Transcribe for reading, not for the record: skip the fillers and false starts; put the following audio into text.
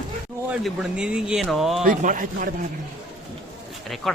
ನೋಡ್ಲಿ ಬಿಡು, ನಿನಗೇನು? ಆಯ್ತು, ಮಾಡಿ. ರೆಕಾರ್ಡ್.